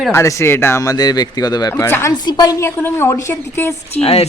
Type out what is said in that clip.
আরে সেটা আমাদের ব্যক্তিগত ব্যাপার। চান্সই পাইনি, এখন আমি অডিশন দিতে এসেছি। আরে।